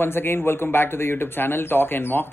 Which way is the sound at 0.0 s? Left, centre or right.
Left.